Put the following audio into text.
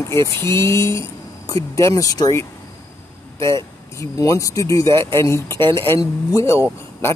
If he could demonstrate that he wants to do that, and he can and will, not